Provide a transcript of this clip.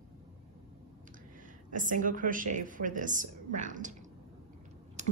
A single crochet for this round.